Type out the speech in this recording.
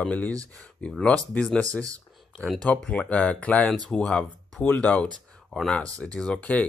Families. We've lost businesses and top clients who have pulled out on us. It is okay.